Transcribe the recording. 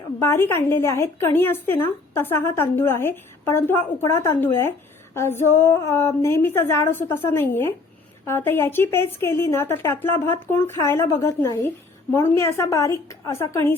बारीक आणलेले आहेत. कणी असते ना तसा हा तांदूळ आहे, परंतु हा उकडा तांदूळ आहे, जो नेहमीचा जाड असतो तसा नाहीये. तर याची पेज केली ना तर त्यातला भात कोण खायला बघत नाही, म्हणून मी असा बारीक असा कणी.